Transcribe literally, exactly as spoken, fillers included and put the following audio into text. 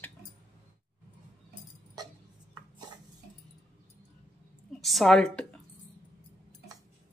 Salt.